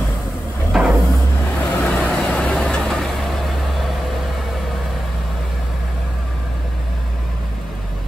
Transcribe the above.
(no speech)